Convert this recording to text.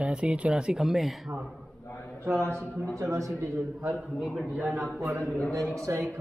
ऐसे ये 84 खम्भे हैं। हाँ, 84 खंभे, 84 डिजाइन, हर खंभे पे डिजाइन आपको अलग मिलेगा। एक से एक।